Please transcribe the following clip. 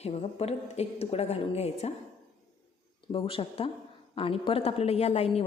हे बघा, परत एक तुकडा घालून घ्यायचा, बघू शकता. आणि परत आपल्याला या लाईनीवर.